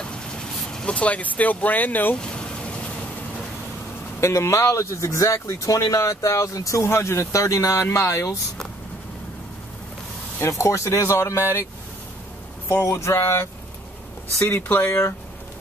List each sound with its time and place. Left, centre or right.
0.0 s vehicle: centre; by 2.1 s left
2.1 s vehicle: centre
4.2 s speech: left
6.8 s speech: left
10.4 s speech: left
12.6 s speech: left
14.5 s speech: left
14.9 s speech: left